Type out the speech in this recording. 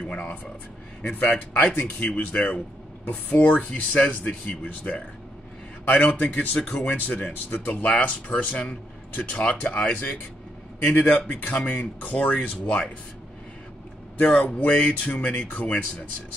Went off of. In fact, I think he was there before he says that he was there. I don't think it's a coincidence that the last person to talk to Isaac ended up becoming Corey's wife. There are way too many coincidences.